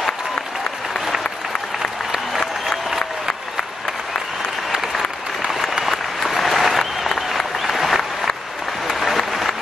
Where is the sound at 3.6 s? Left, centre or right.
Centre.